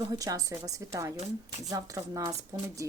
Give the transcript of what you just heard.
Доброго часу, я вас вітаю. Завтра в нас понеділок.